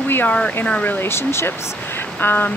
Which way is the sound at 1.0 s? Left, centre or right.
Left.